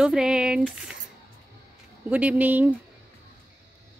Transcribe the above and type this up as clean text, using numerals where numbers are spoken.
Hello friends, good evening.